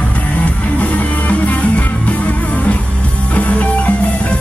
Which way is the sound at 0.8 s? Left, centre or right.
Left.